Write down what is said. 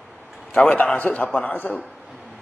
Kawe tak masuk, siapa nak masuk?